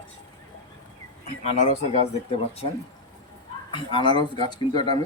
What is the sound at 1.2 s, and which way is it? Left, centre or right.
Speech, left.